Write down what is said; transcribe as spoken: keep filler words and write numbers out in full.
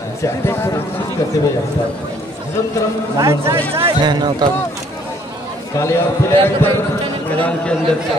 उनसे अटैक करने की कोशिश करते हुए यहाँ पर निरंतरम काले और पीले रंग पर मैदान के अंदर।